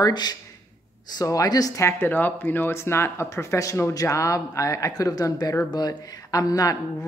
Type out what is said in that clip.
So I just tacked it up. You know, it's not a professional job. I could have done better, but I'm not